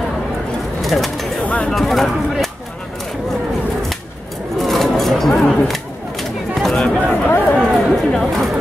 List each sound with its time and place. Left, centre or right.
0.8 s speech: centre
1.4 s bird: left
1.7 s speech: centre
4.6 s a sound: centre
5.3 s speech: centre
6.5 s a sound: centre
7.1 s speech: left
7.7 s speech: centre